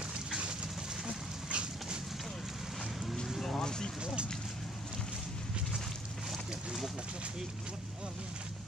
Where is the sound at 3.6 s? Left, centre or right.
Left.